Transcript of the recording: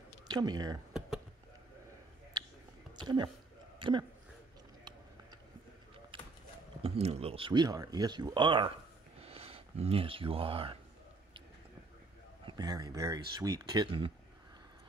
Come here. Come here. Come here. You little sweetheart. Yes, you are. Yes, you are. Very, very sweet kitten.